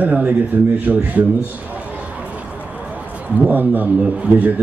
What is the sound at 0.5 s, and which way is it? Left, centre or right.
Speech, right.